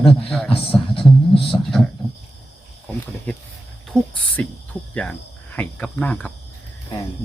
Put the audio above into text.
เด้อ สาธุ สาธุ ผมก็ได้เฮ็ดทุกสิ่งทุกอย่างให้กับนางครับ แม่น